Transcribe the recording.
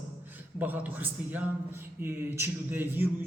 Багато християн чи людей віруючих.